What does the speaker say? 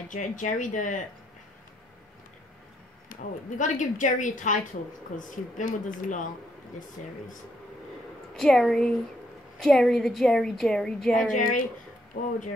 Jerry the... Oh, we gotta give Jerry a title because he's been with us a lot this series. Jerry. Jerry the Jerry, Jerry, Jerry. Hi, Jerry. Whoa, Jerry.